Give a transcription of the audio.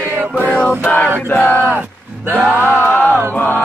Был тогда. Давай.